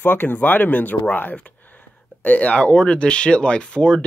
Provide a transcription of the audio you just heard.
Fucking vitamins arrived. I ordered this shit like 4